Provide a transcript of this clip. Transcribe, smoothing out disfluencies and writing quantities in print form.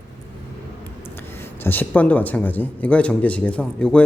자, 10번도 마찬가지. 이거의 전개식에서 요거의